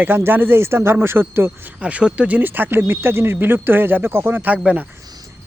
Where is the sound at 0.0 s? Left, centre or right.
Right.